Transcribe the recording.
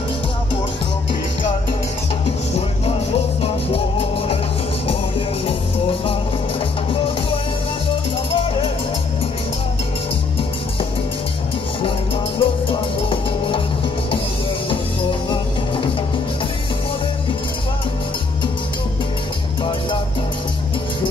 Sabor tropical. Suenan los tambores, óyenlos sonar. No suenan los tambores, suenan los tambores, óyenlos sonar. El ritmo de mi Cuba, yo quiero bailar.